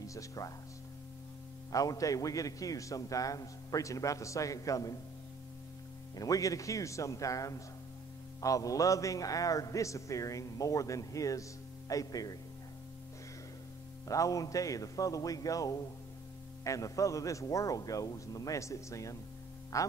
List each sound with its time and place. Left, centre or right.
0.0 s speech: left
1.7 s a man's voice: left
6.1 s a man's voice: left
14.0 s a man's voice: left